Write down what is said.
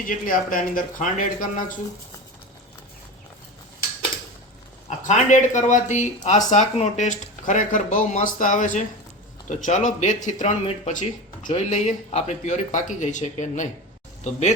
જેટલી આપણે આની અંદર ખાંડ એડ કરી નાખશું. આ ખાંડ એડ કરવાથી આ શાકનો ટેસ્ટ ખરેખર બહુ મસ્ત આવે છે. તો ચાલો, 2થી 3 મિનિટ પછી જોઈ લઈએ આપણી પ્યોરી પાકી ગઈ છે કે નહીં. તો બે